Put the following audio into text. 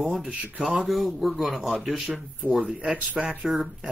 Going to Chicago. We're going to audition for the X Factor.